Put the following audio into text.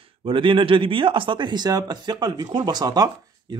ولدينا الجاذبية، أستطيع حساب الثقل بكل بساطة.